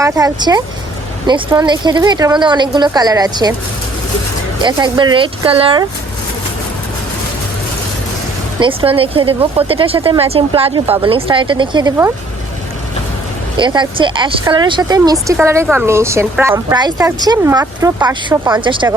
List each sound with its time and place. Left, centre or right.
0.0 s speech: centre
4.6 s speech: centre
8.6 s speech: centre
13.6 s speech: centre